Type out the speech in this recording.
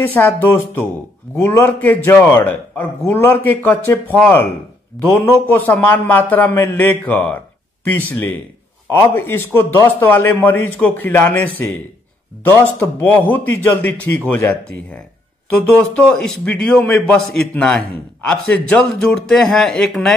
के साथ दोस्तों, गुलर के जड़ और गुलर के कच्चे फल दोनों को समान मात्रा में लेकर पीस ले। अब इसको दस्त वाले मरीज को खिलाने से दस्त बहुत ही जल्दी ठीक हो जाती है। तो दोस्तों, इस वीडियो में बस इतना ही। आपसे जल्द जुड़ते हैं एक नए।